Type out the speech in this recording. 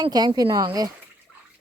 แข็งพี่น้องเอ้ย